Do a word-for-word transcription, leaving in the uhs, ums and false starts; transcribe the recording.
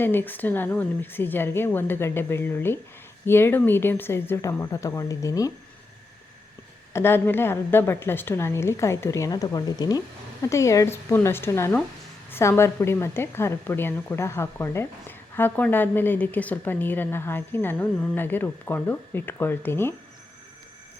Next ನಾನು ಒಂದು mixie ಜಾರ್ಗೆ ಒಂದು ಗಡ್ಡೆ ಬೆಳ್ಳುಳ್ಳಿ, ಎರಡು ಮೀಡಿಯಮ್ ಸೈಜು ಟೊಮೊಟೊ ತೊಗೊಂಡಿದ್ದೀನಿ. ಅದಾದಮೇಲೆ ಅರ್ಧ ಬಟ್ಲಷ್ಟು ನಾನಿಲ್ಲಿ ಕಾಯಿ ತುರಿಯನ್ನು ತೊಗೊಂಡಿದ್ದೀನಿ. ಮತ್ತು ಎರಡು ಸ್ಪೂನಷ್ಟು ನಾನು ಸಾಂಬಾರು ಪುಡಿ ಮತ್ತು ಖಾರದ ಪುಡಿಯನ್ನು ಕೂಡ ಹಾಕ್ಕೊಂಡೆ. ಹಾಕ್ಕೊಂಡಾದಮೇಲೆ ಇದಕ್ಕೆ ಸ್ವಲ್ಪ ನೀರನ್ನು ಹಾಕಿ ನಾನು ನುಣ್ಣಗೆ ರುಬ್ಕೊಂಡು ಇಟ್ಕೊಳ್ತೀನಿ.